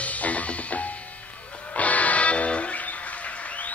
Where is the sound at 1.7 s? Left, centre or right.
Left.